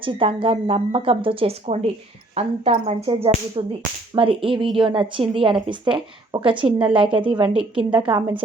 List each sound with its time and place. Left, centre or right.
0.0 s a woman's voice: right
3.1 s whip: centre
3.6 s a woman's voice: centre